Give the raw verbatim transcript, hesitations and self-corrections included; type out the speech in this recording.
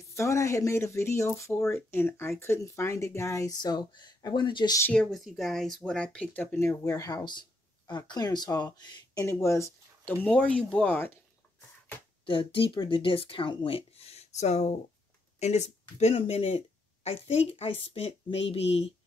Thought I had made a video for it and I couldn't find it, guys. So I want to just share with you guys what I picked up in their warehouse uh, clearance haul. And it was the more you bought, the deeper the discount went. So, and it's been a minute. I think I spent maybe